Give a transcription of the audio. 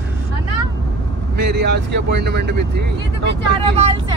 है ना? मेरी आज की अपॉइंटमेंट भी थी। ये तो बेचारा बाल।